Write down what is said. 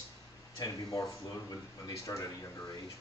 Tend to be more fluent when they start at a younger age.